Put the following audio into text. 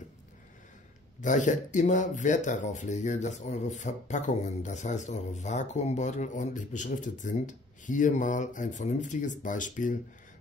Da ich ja immer Wert darauf lege, dass eure Verpackungen, das heißt eure Vakuumbeutel, ordentlich beschriftet sind, hier mal ein vernünftiges Beispiel,